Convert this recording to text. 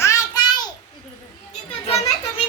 किती जण तुम्ही?